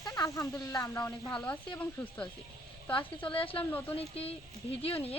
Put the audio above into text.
আলহামদুলিল্লাহ আমরা অনেক ভালো আছি এবং সুস্থ আছি। তো আজকে চলে আসলাম নতুন একটি ভিডিও নিয়ে।